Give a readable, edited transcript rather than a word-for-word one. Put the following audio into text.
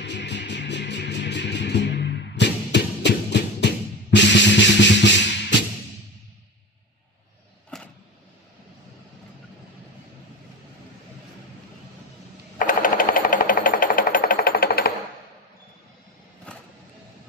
(no speech)